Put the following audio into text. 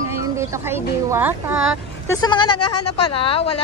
Ngayon dito kay Diwata. So sa mga naghahanap pala, wala.